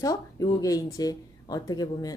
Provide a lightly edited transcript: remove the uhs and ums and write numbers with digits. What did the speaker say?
요게 이제 어떻게 보면.